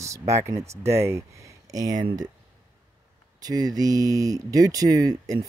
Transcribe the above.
Back in its day, and due to